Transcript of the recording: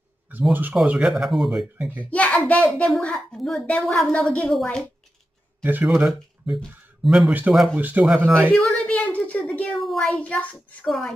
Because the more subscribers we get, the happier we'll be. Thank you. Yeah, and then we'll have another giveaway. Yes, we will do. Remember, we still have an If you want to be entered to the giveaway, just subscribe.